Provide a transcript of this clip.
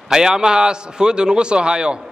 Ayaamahaas fuuddu nagu soo hayo.